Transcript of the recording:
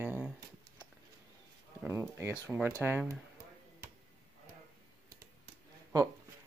I guess one more time. Oh.